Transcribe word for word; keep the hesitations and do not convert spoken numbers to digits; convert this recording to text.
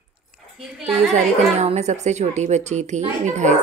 तो ये सारी कन्याओं में सबसे छोटी बच्ची थी, ढाई।